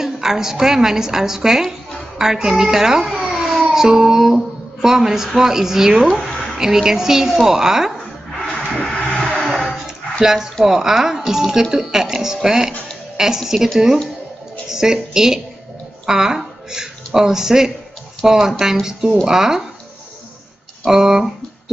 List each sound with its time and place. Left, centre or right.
0.0 s a woman's voice: centre
3.3 s a sound: centre
4.8 s a woman's voice: centre
8.5 s music: centre
9.3 s a sound: centre
10.2 s a woman's voice: centre
14.7 s a woman's voice: centre
20.8 s a woman's voice: centre